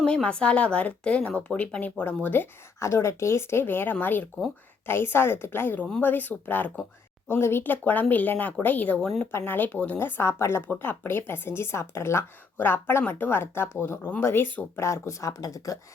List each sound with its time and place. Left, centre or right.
0.0 s speech: centre
2.7 s speech: left
14.8 s speech: left